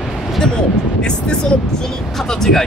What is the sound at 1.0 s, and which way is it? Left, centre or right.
Speech, left.